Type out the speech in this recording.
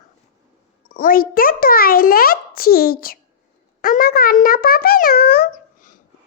ওইটা toilet seat. আমার কান্না পাবে না?